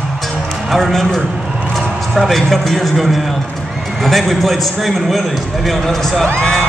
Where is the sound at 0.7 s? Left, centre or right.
Centre.